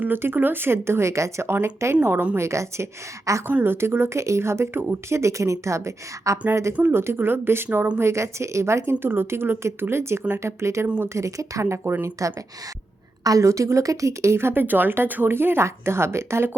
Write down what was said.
লতিগুলো সেদ্ধ হয়ে গেছে, অনেকটাই নরম হয়ে গেছে। এখন লতিগুলোকে এইভাবে একটু উঠিয়ে দেখে নিতে হবে। আপনারা দেখুন লতিগুলো বেশ নরম হয়ে গেছে। এবার কিন্তু লতিগুলোকে তুলে যে কোনো একটা প্লেটের মধ্যে রেখে ঠান্ডা করে নিতে হবে। আর লতিগুলোকে ঠিক এইভাবে জলটা ঝরিয়ে রাখতে হবে, তাহলে।